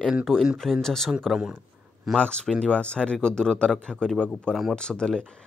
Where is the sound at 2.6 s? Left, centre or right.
Left.